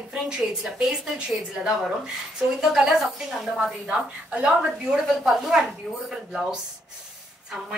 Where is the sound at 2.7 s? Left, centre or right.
Centre.